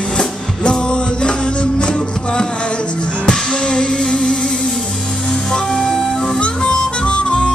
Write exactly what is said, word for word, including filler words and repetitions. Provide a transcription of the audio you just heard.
Lower than a middle class grade.